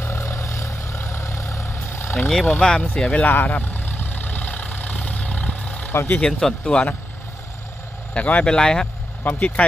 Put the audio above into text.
อย่างนี้ผมว่ามันเสียเวลานะครับ ความคิดเห็นส่วนตัวนะ แต่ก็ไม่เป็นไรฮะความคิดใคร